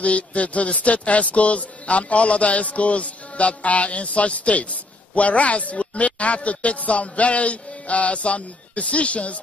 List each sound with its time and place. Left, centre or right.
0.0 s speech: left